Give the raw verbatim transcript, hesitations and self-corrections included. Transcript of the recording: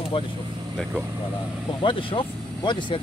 Bois de chauffe. D'accord. Voilà. Comme bois de chauffe, bois de cèdre.